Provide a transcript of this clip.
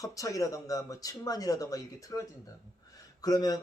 협착이라던가 뭐 측만이라던가 이렇게 틀어진다고. 그러면.